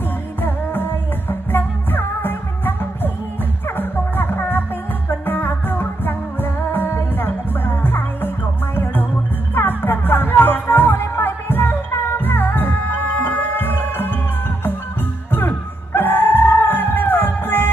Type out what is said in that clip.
ดีเลยหนังชายเป็นหนังผีฉันต้องหลับตาปีก็น่ากลัวจังเลย มือใครก็ไม่รู้จับกัน โลกโซ่เลยปล่อยไปเลยตามเลย ไกลไปฟังเพล